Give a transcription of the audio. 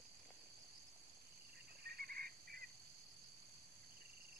(no speech)